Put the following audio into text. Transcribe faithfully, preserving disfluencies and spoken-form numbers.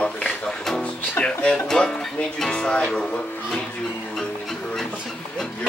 For a couple of months. Yeah. And what made you decide, or what made you encourage your